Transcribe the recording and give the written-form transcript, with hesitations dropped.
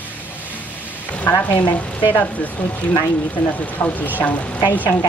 好了，朋友们，这道紫苏焗鳗鱼真的是超级香的，干香干。